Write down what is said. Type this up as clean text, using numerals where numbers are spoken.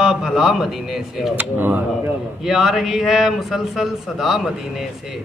भला मदीने से, ये आ रही है मुसलसल सदा मदीने से।